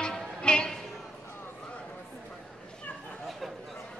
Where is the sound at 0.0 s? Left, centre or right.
Centre.